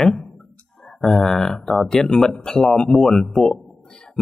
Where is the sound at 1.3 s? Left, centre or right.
Centre.